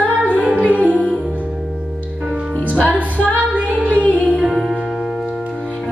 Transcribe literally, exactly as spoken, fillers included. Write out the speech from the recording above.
Falling leaf. He's what a falling leaf.